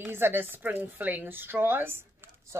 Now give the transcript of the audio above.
These are the Spring Fling straws. So